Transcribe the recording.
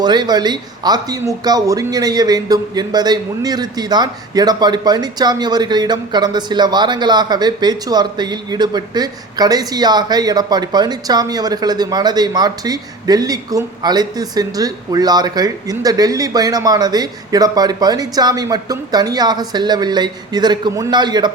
ஒரே வழி அதிமுக ஒருங்கிணைய வேண்டும் என்பதை முன்னிறுத்தி தான் எடப்பாடி பழனிசாமி அவர்களிடம் கடந்த சில வாரங்களாகவே பேச்சுவார்த்தையில் ஈடுபட்டு கடைசியாக எடப்பாடி பழனிசாமி அவர்களது மனதை மாற்றி டெல்லிக்கும் அழைத்து சென்று உள்ளார்கள். இந்த டெல்லி பயணமானது எடப்பாடி பழனிசாமி மட்டும் தனியாக செல்லவில்லை. இதற்கு முன்னால்